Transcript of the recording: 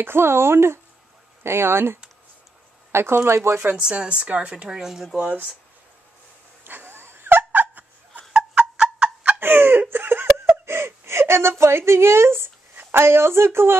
Cloned. Hang on. I cloned my boyfriend's Santa scarf and turned it into gloves. And the funny thing is, I also cloned.